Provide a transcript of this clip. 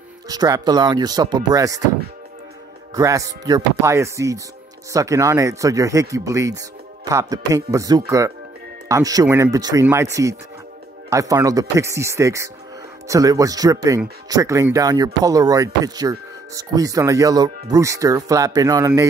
Strapped along your supple breast. Grasp your papaya seeds, sucking on it so your hickey bleeds. Pop the pink bazooka I'm chewing in between my teeth. I funneled the pixie sticks till it was dripping, trickling down your Polaroid picture, squeezed on a yellow rooster, flapping on a